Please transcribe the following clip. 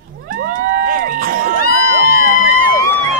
There he is.